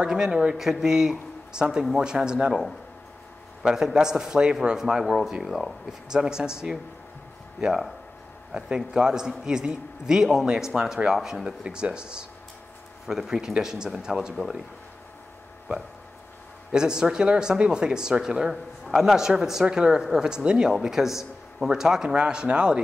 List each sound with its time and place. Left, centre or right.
0.0 s speech: centre
16.7 s speech: centre